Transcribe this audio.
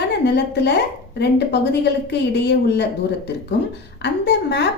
நிலத்துல ரெண்டு பகுதிகளுக்கு இடையே உள்ள தூரத்திற்கும் அந்த மேப்.